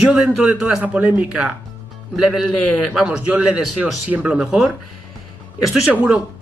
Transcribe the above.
Yo dentro de toda esta polémica, vamos, yo le deseo siempre lo mejor. Estoy seguro.